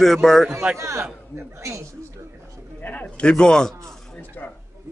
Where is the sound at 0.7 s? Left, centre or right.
Right.